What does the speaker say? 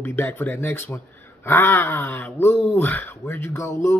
Be back for that next one. Ah, Lou, where'd you go, Lou?